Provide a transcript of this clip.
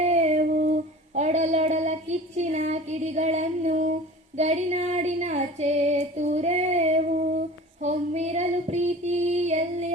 ಒಡಲೊಡಲ ಕಿಚ್ಚಿನ ಕಿಡಿಗಳನ್ನು ಗಡಿನಾಡಿನಾಚೆ ತೂರೇವು. ಹೊಮ್ಮಿರಲು ಪ್ರೀತಿ ಎಲ್ಲಿ.